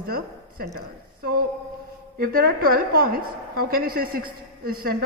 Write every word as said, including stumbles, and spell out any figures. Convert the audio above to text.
The center. So if there are twelve points, how can you say six is center?